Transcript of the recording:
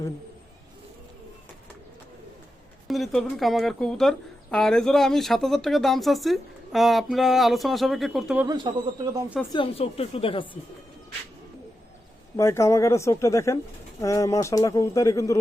নিতে পারবেন কামাগার কবুতর। আর এজোড়া আমি 7000 টাকা দাম চাচ্ছি, আপনারা আলোচনা সাপেক্ষে করতে পারবেন। 7000 টাকা দাম চাচ্ছি। আমি চোখটা একটু দেখাচ্ছি ভাই, কামাগারের চোখটা দেখেন, মাশাআল্লাহ কবুতর। এ কিন্তু।